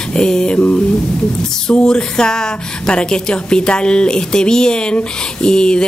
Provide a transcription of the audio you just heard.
Surja, para que este hospital esté bien y de